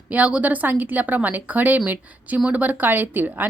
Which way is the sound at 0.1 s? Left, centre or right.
Right.